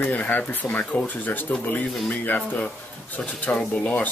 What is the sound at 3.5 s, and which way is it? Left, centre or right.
Speech, left.